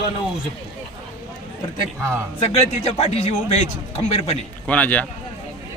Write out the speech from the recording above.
होऊ शकतो. प्रत्येक सगळे तिच्या पाठीशी उभे आहेत खंबीरपणे. कोणाच्या?